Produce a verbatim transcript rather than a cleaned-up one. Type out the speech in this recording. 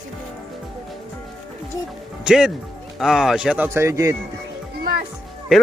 Jid. Jid. Ah, shout out sa iyo, Jid. Dimas. Hello.